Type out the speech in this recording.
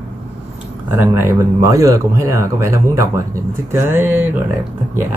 Ở đằng này mình mở vô là cũng thấy là có vẻ là muốn đọc rồi, nhìn thiết kế rất là đẹp, tác giả.